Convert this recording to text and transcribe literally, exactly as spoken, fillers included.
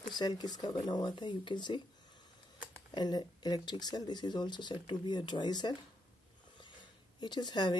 तो cell किसका बना हुआ था? You can see an electric cell. This is also said to be a dry cell. It is having.